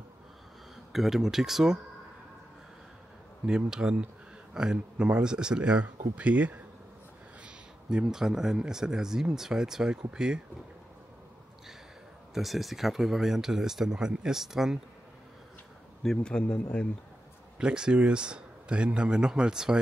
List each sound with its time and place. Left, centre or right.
0.9 s speech: centre
3.4 s speech: centre
7.4 s speech: centre
12.4 s speech: centre
16.0 s speech: centre
17.6 s speech: centre